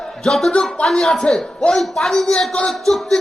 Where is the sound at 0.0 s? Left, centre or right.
Centre.